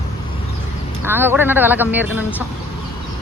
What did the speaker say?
நாங்கள் கூட என்னடா விலை கம்மியாக இருக்குன்னு நினச்சோம்.